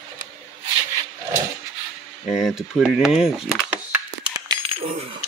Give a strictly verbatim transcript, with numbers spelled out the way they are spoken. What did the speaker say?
And to put it in, just